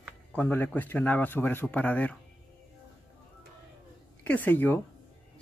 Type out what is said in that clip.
Cuando le cuestionaba sobre su paradero. ¿Qué sé yo?